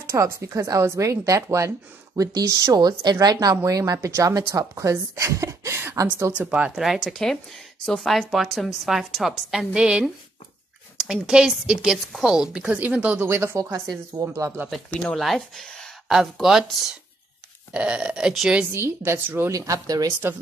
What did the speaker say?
Tops because I was wearing that one with these shorts, and right now I'm wearing my pajama top because I'm still to bath, right? Okay, so 5 bottoms, 5 tops, and then in case it gets cold, because even though the weather forecast says it's warm, blah blah, but we know life, I've got a jersey that's rolling up the rest of